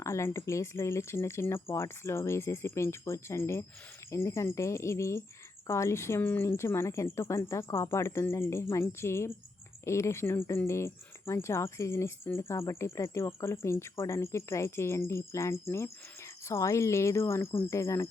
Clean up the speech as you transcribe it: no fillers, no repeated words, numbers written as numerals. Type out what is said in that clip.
అలాంటి ప్లేస్లో ఇలా చిన్న చిన్న పాట్స్లో వేసేసి పెంచుకోవచ్చండి. ఎందుకంటే ఇది కాలుష్యం నుంచి మనకు ఎంతో కొంత కాపాడుతుందండి. మంచి ఎయిరేషన్ ఉంటుంది, మంచి ఆక్సిజన్ ఇస్తుంది. కాబట్టి ప్రతి ఒక్కరు పెంచుకోవడానికి ట్రై చేయండి ఈ ప్లాంట్ని. సాయిల్ లేదు అనుకుంటే గనక.